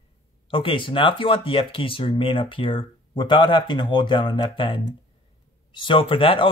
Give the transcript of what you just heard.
Okay, so now if you want the F keys to remain up here without having to hold down on Fn, so for that all